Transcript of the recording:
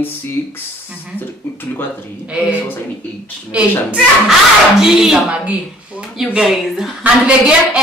6, 3, tulikuwa 3. So sasa ni 8. Eight. Tumeisha mbili. Mbili za Magi. You guys. And the game.